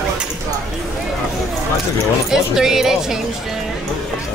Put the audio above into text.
That's a good one. It's 3. They changed it.